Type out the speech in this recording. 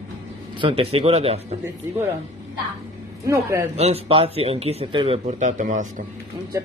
Sunteți sigură de asta? Sunteți sigură? Da. Nu cred. În spații închise trebuie purtată mască. În ce